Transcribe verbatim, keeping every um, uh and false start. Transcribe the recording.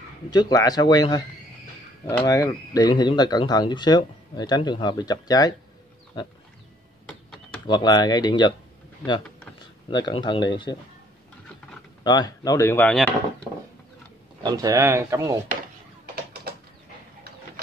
Trước lạ sau quen thôi. À, cái điện thì chúng ta cẩn thận chút xíu để tránh trường hợp bị chập cháy. Đó. Hoặc là gây điện giật nha. Chúng ta cẩn thận điện xíu. Rồi, nối điện vào nha. Em sẽ cắm nguồn.